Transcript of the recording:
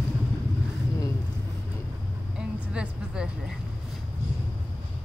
Into this position.